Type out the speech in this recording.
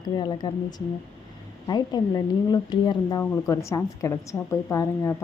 பார்க்கவே அழகாக இருந்துச்சுங்க. நைட் டைமில் நீங்களும் ஃப்ரீயாக இருந்தால் உங்களுக்கு ஒரு சான்ஸ் கிடச்சா போய் பாருங்கள்.